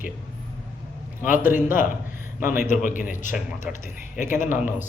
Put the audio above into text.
ಆದ್ದರಿಂದ ನಾನು ಇದ್ರ ಬಗ್ಗೆ ಹೆಚ್ಚಾಗಿ ಮಾತಾಡ್ತೀನಿ. ಯಾಕೆಂದರೆ ನಾನು.